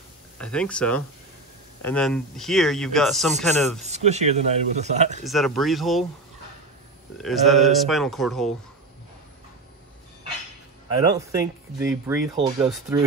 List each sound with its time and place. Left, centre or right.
0.4 s speech: centre
3.8 s speech: centre
5.2 s speech: centre
7.2 s speech: centre
11.0 s speech: centre